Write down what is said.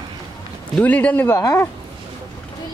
2 litre নিবা? হ্যাঁ।